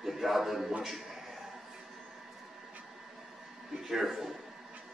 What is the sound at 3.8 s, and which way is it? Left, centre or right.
Speech, centre.